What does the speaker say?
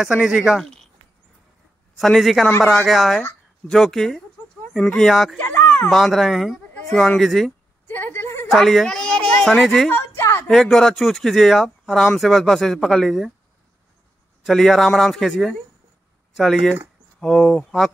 सनी जी का नंबर आ गया है, जो कि इनकी आंख बांध रहे हैं शिवांगी जी। चलिए सनी जी, एक डोरा चूज कीजिए आप आराम से, बस बस ऐसे पकड़ लीजिए। चलिए आराम आराम से खींचिए। चलिए, ओ आँख।